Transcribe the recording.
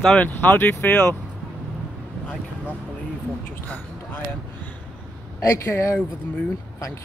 Darren, how do you feel? I cannot believe what just happened. I am AKA over the moon. Thank